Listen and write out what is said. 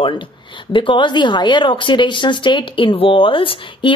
Because the higher oxidation state involves